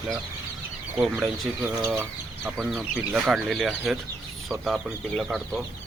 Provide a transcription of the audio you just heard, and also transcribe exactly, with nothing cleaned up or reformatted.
आपल्या कोंबड्यांची अ, आपण पिल्लं काढलेली आहेत. स्वतः आपण पिल्लं काढतो.